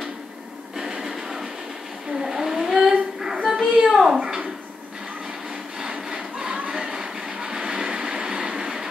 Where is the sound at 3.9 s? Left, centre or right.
Centre.